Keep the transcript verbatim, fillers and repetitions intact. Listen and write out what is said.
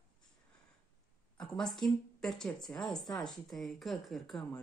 Acum schimb percepția. Hai, stai și te căcăr, cămăr.